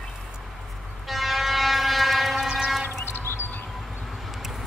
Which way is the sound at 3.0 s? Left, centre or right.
Left.